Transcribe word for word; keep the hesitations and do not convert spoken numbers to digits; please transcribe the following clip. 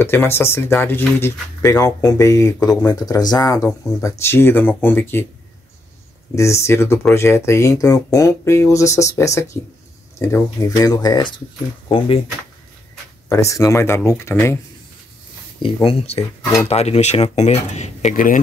Eu tenho mais facilidade de, de pegar uma Kombi aí com o documento atrasado, uma Kombi batida, uma Kombi que desistiram do projeto aí, então eu compro e uso essas peças aqui, entendeu? E vendo o resto, que Kombi parece que não vai dar lucro também. E vamos ver, vontade de mexer na Kombi é grande.